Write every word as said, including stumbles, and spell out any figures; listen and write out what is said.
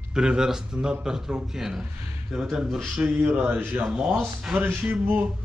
Priverstina pertraukėlė. Tai va ten viršuj yra žiemos varžybų.